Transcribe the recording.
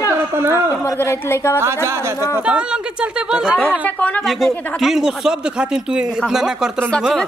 मर गए लइका बा। आ जा, आ जा, देखो तो। तोहन लोग के चलते बोल देखो तो। अच्छा, कोनो बात नहीं, देखो एगो तीन गो शब्द खातिर तू इतना ना करत रहलू। सच में।